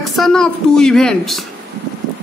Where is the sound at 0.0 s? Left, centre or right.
Centre.